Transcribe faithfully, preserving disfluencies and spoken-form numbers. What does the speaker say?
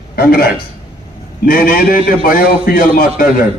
Congrats. నేను ఏదైతే biofuel మాట్లాడాడు.